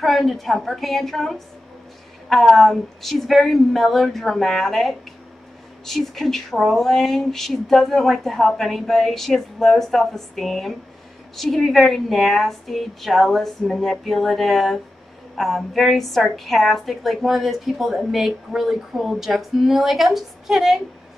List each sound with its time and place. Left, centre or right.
0.0 s a woman's voice: centre